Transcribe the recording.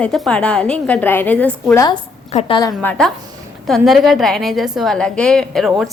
అయితే పడాలి. ఇంకా డ్రైనేజెస్ కూడా కట్టాలన్నమాట. తొందరగా డ్రైనేజెస్ అలాగే రోడ్స్.